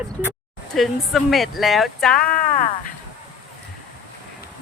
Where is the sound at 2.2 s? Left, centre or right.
Left.